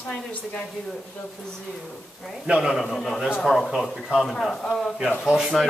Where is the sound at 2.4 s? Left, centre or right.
Right.